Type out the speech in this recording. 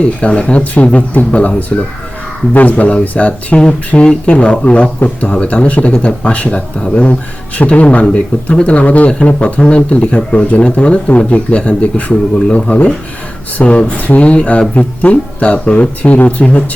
কারণ এখানে থ্রি ভিত্তিক বলা হয়েছিল, বেস বলা হয়েছে, আর 3 রুট 3কে লগ করতে হবে, তাহলে সেটাকে তার পাশে রাখতে হবে এবং সেটাকে মান বের করতে হবে। তাহলে আমাদের এখানে প্রথম লাইনটা লেখার প্রয়োজন নেই তোমাদের, তোমরা ডিরেক্টলি এখান থেকে শুরু করলেও হবে। সো থ্রি ভিত্তিক, তারপরে 3 রুট 3 হচ্ছে।